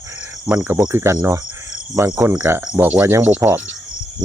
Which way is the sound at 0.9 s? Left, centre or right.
Right.